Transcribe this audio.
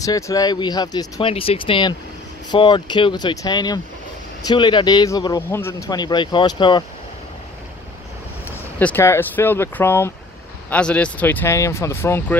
Here today we have this 2016 Ford Kuga Titanium, 2 litre diesel with 120 brake horsepower. This car is filled with chrome, as it is the titanium from the front grille.